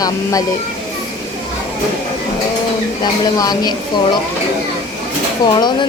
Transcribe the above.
കമ്മൽ. നമ്മൾ വാങ്ങിയ ഫോളോന്ന്.